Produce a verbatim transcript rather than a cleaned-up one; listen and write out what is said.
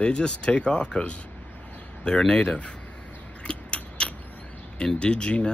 They just take off 'cause they're native. Indigenous.